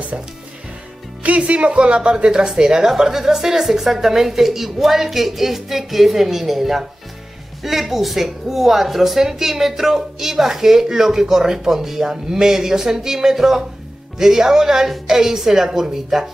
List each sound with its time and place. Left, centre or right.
1.4 s speech: right; by 16.3 s centre